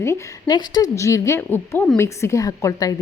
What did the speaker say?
Next ಜೀರಿಗೆ, ಉಪ್ಪು ಮಿಕ್ಸಿಗೆ ಹಾಕ್ಕೊಳ್ತಾ ಇದ್ದೀನಿ.